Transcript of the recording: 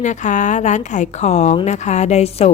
นะคะ ร้านขายของนะคะไดโซ